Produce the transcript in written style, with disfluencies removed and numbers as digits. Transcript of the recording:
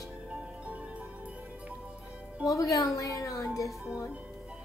What we gonna land on this one?